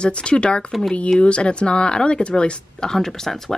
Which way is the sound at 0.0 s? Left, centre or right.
Left.